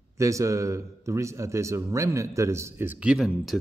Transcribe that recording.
There's a remnant that is given to